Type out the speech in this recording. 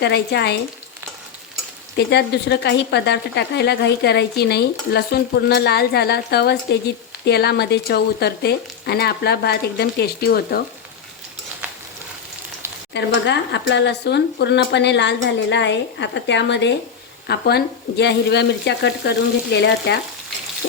करायचा आहे. त्याच्यात दुसरं काही पदार्थ टाकायला घाई करायची नाही. लसूण पूर्ण लाल झाला तरच त्याची तेलामध्ये चव उतरते आणि आपला भात एकदम टेस्टी होतो. तर बघा, आपला लसूण पूर्णपणे लाल झालेला आहे. आता त्यामध्ये आपण ज्या हिरव्या मिरच्या कट करून घेतलेल्या होत्या.